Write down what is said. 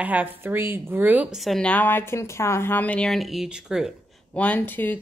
I have 3 groups, so now I can count how many are in each group. 1, 2,